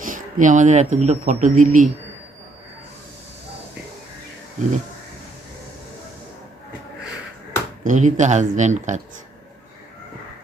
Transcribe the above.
তুই আমাদের এতগুলো ফটো দিলি। এই রে, তোরই তো হাজব্যান্ড খাচ্ছে।